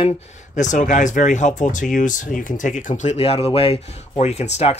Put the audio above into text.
This little guy is very helpful to use. You can take it completely out of the way, or you can stack